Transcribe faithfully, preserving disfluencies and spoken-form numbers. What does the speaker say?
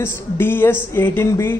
D S eighteen B.